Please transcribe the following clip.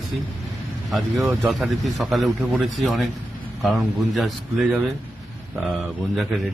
আজকেও যথারীতি সকালে উঠে পড়েছি অনেক, কারণ গুঞ্জা স্কুলে যাবে। তা গুঞ্জাকে রেডি।